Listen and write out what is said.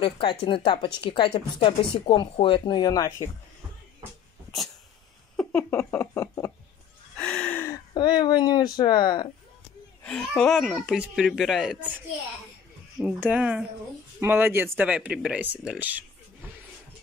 Катины тапочки. Катя пускай босиком ходит, ну ее нафиг. Ой, Ванюша. Ладно, пусть прибирается. Да. Молодец, давай прибирайся дальше.